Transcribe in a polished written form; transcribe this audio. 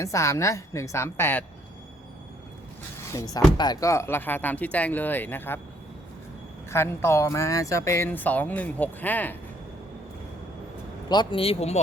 3นะ138 138 ก็ราคาตามที่แจ้งเลยนะครับ คันต่อมาจะเป็น 2165ล็อตนี้ผมบอก